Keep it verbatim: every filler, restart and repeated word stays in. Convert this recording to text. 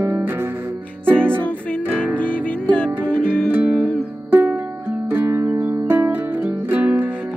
Say something, I'm giving up on you.